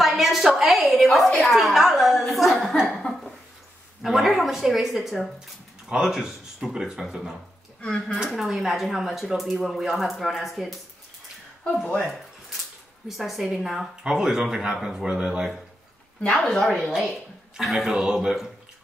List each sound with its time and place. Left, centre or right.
0.0 s a sound: centre
1.0 s a woman's voice: centre
2.9 s a sound: centre
4.0 s speech: centre
5.9 s speech: centre
7.8 s speech: left
8.4 s speech: centre
12.0 s a sound: centre
13.1 s speech: centre; by 15.4 s right
16.3 s a woman's voice: centre
16.7 s speech: centre